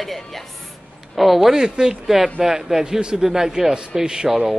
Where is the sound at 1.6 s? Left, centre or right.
Centre.